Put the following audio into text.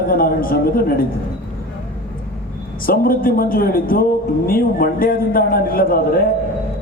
ನಾರಾಯಣ ಸ್ವಾಮಿದು ನಡೀತದೆ. ಸಮೃದ್ಧಿ ಮಂಜು ಹೇಳಿದ್ದು, ನೀವು ಮಂಡ್ಯದಿಂದ ಹಣ ನಿಲ್ಲದಾದರೆ.